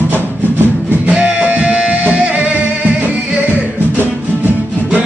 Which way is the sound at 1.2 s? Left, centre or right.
Right.